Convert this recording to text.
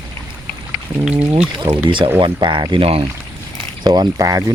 โอ้ย เขาดีสะออนปลาพี่น้อง สะออนปลาอยู่